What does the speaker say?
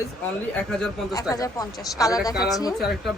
Only 1050 টাকা। 1050। Colour দেখাচ্ছি। হচ্ছে আরেকটা।